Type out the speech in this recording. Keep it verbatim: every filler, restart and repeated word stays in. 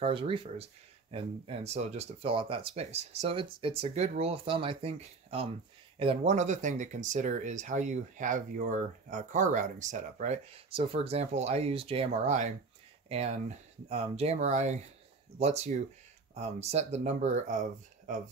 Cars or reefers. And, and so just to fill out that space. So it's, it's a good rule of thumb, I think. Um, and then one other thing to consider is how you have your uh, car routing set up, right? So for example, I use J M R I, and um, J M R I lets you um, set the number of, of